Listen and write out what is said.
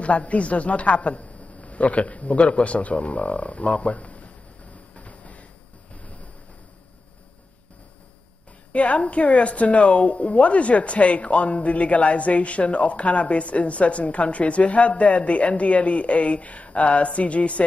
That this does not happen. Okay, we've got a question from Mark. Yeah, I'm curious to know, what is your take on the legalization of cannabis in certain countries? We heard there the NDLEA CG